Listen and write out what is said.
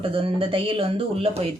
இந்த தையல் வந்து உள்ளே போயிடுச்சு.